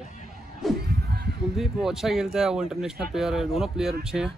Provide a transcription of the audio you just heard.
कुलदीप वो अच्छा खेलता है, वो इंटरनेशनल प्लेयर है, दोनों प्लेयर अच्छे हैं।